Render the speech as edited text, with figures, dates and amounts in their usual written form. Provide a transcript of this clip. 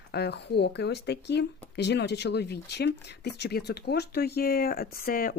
Хоки ось такі, жіночі, чоловічі, 1500 коштує. Це.